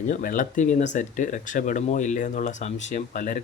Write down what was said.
വെള്ളത്തിൽ വീണ സെറ്റ് രക്ഷപ്പെടുമോ ഇല്ലയോ എന്നുള്ള സംശയം പലർക്കും.